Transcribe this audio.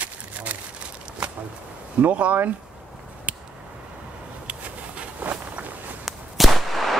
Noch ein.